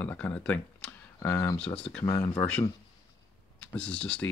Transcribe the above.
That kind of thing. So that's the command version. This is just the